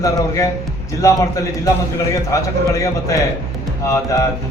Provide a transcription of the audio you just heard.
ಅವರಿಗೆ, ಜಿಲ್ಲಾ ಮಟ್ಟದಲ್ಲಿ ಜಿಲ್ಲಾ ಮಂತ್ರಿಗಳಿಗೆ, ಶಾಸಕರುಗಳಿಗೆ ಮತ್ತು.